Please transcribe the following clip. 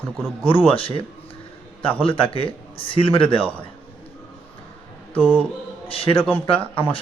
কোনো গরু আসে তাহলে তাকে সিল মেরে দেওয়া হয়। তো সেরকমটা আমার।